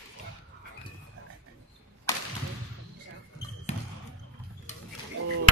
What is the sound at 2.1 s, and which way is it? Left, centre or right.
Whip, centre.